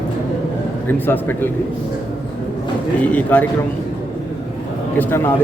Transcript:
RIMS హాస్పిటల్కి ఈ కార్యక్రమం కృష్ణన్న.